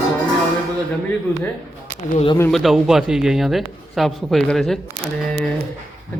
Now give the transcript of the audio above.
તો અમે હવે બધા જમી લીધું છે. જો જમીન બધા ઊભા થઈ ગયા, અહીંયાથી સાફ સફાઈ કરે છે અને.